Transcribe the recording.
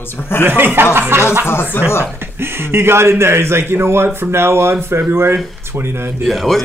That's fucked up. He got in there. He's like, you know what? From now on, February, 29 days. Yeah,